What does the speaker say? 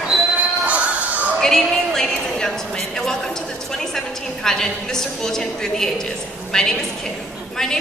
Good evening, ladies and gentlemen, and welcome to the 2017 pageant, Mr. Fullerton Through the Ages. My name is Kim. My name